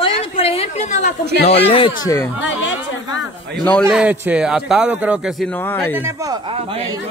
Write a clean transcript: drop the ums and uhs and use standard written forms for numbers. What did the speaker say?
Por ejemplo, no va a comprar No leche. No hay leche, ajá. No leche. Atado creo que sí no hay. Ah, okay.